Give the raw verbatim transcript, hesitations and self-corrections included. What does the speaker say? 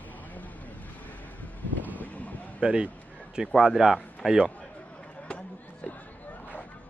Pera aí, deixa eu enquadrar. Aí, ó.